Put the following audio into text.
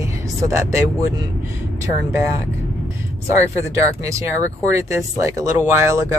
So that they wouldn't turn back. Sorry for the darkness. You know, I recorded this like a little while ago.